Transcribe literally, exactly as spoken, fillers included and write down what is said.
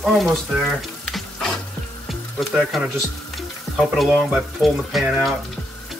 Almost there. Let that kind of just help it along by pulling the pan out.